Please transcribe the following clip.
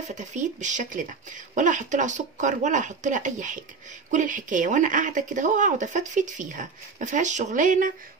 فتافيت بالشكل ده، ولا هحط لها سكر ولا هحط لها اي حاجة. كل الحكاية وأنا قاعدة كده اهو هقعد افتفت فيها، ما فيهاش شغلانة.